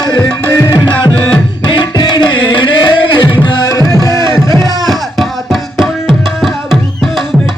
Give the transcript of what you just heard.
இருந்து நானு நீட்டினேனே. காத்துக்குள்ள ஊத்து.